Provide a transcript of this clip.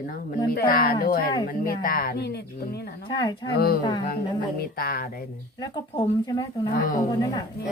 เนาะมันมีตาด้วย มันมีตา นี่นี่ตรงนี้นะเนาะ ใช่ใช่ เออ เหมือนตาตรงนั้น มันมีตาได้นะ แล้วก็ผมใช่ไหมตรงนั้น เออ ข้างบนนั่นน่ะ